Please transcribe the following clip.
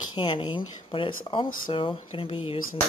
canning, but it's also going to be used in